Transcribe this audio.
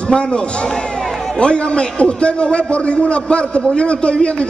Manos. Óigame, usted no ve por ninguna parte, porque yo no estoy viendo.